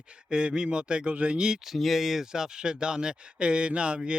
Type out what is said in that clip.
Mimo tego, że nic nie jest zawsze dane na